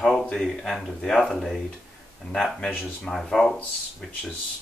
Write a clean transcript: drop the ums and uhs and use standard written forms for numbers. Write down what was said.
Hold the end of the other lead, and that measures my volts, which is